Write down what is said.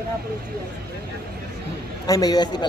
Ay, may USB pala.